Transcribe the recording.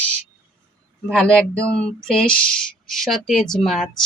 ভালো একদম ফ্রেশ সতেজ মাছ।